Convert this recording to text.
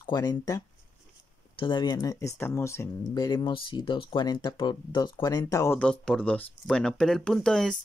40. Todavía no estamos en, veremos si 240 por 240 o 2 por 2. Bueno, pero el punto es